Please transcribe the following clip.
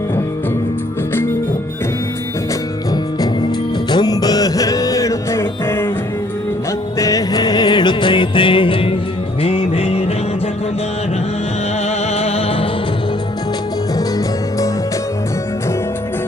ಬೊಂಬ ಹೇಳುತ್ತೈತೆ, ಮತ್ತೆ ಹೇಳುತ್ತೈತೆ, ನೀನೇ ರಾಜಕುಮಾರ.